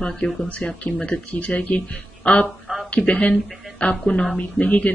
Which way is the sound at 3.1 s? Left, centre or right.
Left.